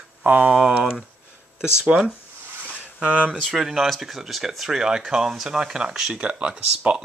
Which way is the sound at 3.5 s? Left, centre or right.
Centre.